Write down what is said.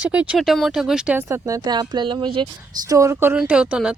अशा काही छोट्या मोठ्या गोष्टी असतात ना, त्या आपल्याला म्हणजे स्टोअर करून ठेवतो ना.